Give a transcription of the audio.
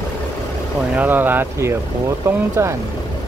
我们要到达铁泊东站。